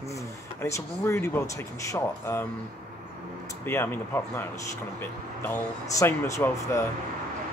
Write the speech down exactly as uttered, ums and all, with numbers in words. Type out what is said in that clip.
Mm. And it's a really well taken shot. Um, but yeah, I mean, apart from that, it was just kind of a bit dull. Same as well for the.